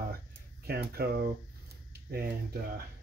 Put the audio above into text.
Camco, and